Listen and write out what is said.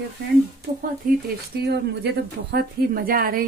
Friend बहुत ही tasty और मुझे तो बहुत ही मज़ा आ रही।